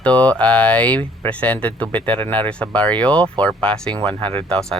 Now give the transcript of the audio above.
Ito ay presented to veterinary sa barrio for passing 100,000.